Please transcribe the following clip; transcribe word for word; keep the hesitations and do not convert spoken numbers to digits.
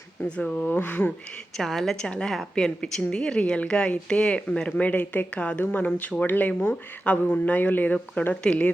So చాలా చాలా happy అనిపించింది. రియల్గా అయితే మెర్మేడ్ అయితే కాదు, మనం చూడలేము, అవి ఉన్నాయో లేదో కూడా తెలియదు.